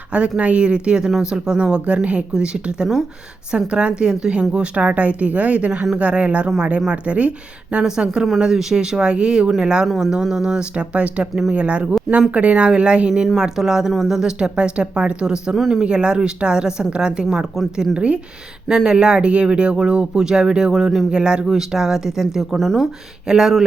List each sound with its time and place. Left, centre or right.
0.1 s a woman's voice: right
13.3 s a woman's voice: centre